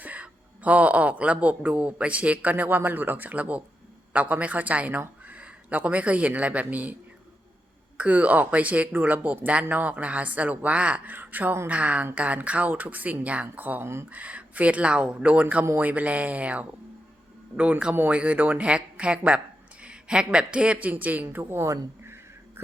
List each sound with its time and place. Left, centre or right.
0.0 s speech: right
7.9 s speech: right
11.1 s speech: right
13.8 s speech: right
14.1 s speech: right
22.0 s a sound: right